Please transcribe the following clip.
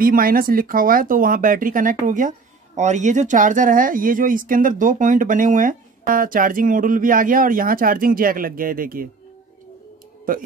V- लिखा हुआ है, तो वहाँ बैटरी कनेक्ट हो गया। और ये जो चार्जर है, ये जो इसके अंदर दो पॉइंट बने हुए हैं, चार्जिंग मॉड्यूल भी आ गया और यहाँ चार्जिंग जैक लग गया है, देखिए। तो।